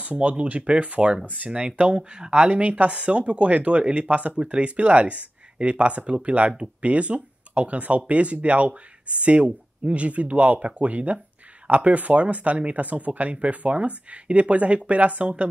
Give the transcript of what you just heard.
Módulo de performance, né? Então, a alimentação para o corredor, ele passa por três pilares. Ele passa pelo pilar do peso, alcançar o peso ideal seu, individual para a corrida, a performance, tá? A alimentação focada em performance, e depois a recuperação também.